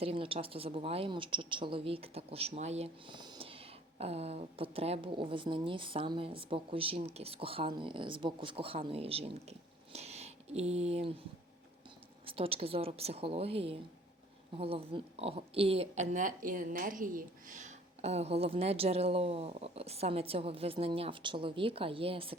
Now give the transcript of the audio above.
Рівно часто забуваємо, що чоловік також має потребу у визнанні саме з боку жінки, з боку коханої жінки. І з точки зору психології і енергії, головне джерело саме цього визнання в чоловіка є.